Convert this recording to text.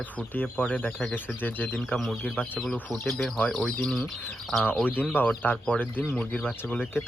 ফুটিয়ে পরে দেখা গেছে যে যেদিনকার মুরগির বাচ্চাগুলো ফুটে বের হয় ওই দিন বা তার পরের দিন মুরগির বাচ্চাগুলোকে।